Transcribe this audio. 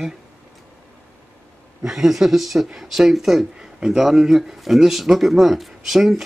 Same thing. And down in here, and this, look at mine. Same